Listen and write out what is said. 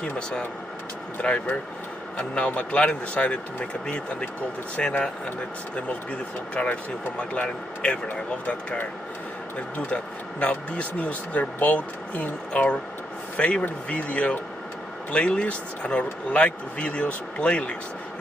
Him as a driver, and now McLaren decided to make a bit, and they called it Senna, and it's the most beautiful car I've seen from McLaren ever. I love that car. Let's do that. Now these news, they're both in our favorite video playlists and our liked videos playlist.